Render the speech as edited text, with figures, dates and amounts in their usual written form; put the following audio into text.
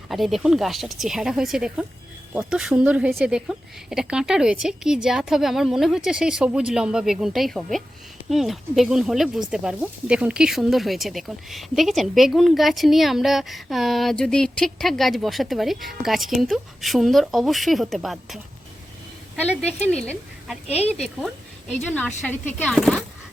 আর এই দেখুন গাছটার চেহারা হয়েছে, দেখুন কত সুন্দর হয়েছে। দেখুন এটা কাঁটা রয়েছে, কি জাত হবে আমার মনে হচ্ছে সেই সবুজ লম্বা বেগুনটাই হবে। বেগুন হলে বুঝতে পারবো। দেখুন কি সুন্দর হয়েছে, দেখুন দেখেছেন বেগুন গাছ নিয়ে আমরা যদি ঠিকঠাক গাছ বসাতে পারি, গাছ কিন্তু সুন্দর অবশ্যই হতে বাধ্য। তাহলে দেখে নিলেন। আর এই দেখুন এই যে নার্সারি থেকে আনা।